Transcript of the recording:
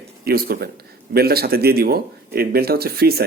Use করবেন। বেল্টটার সাথে দিয়ে দিব। এই বেল্টটা হচ্ছে ফ্রি সাইজ।